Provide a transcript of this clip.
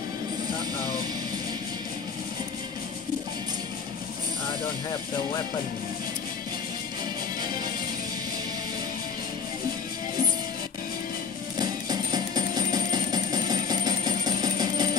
Uh-oh. I don't have the weapon.